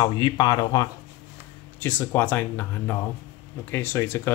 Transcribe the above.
于8的话，就是挂在南楼。OK，所以这个。